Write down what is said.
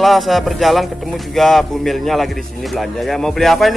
Saya berjalan ketemu juga bumilnya lagi di sini belanja ya. Mau beli apa ini,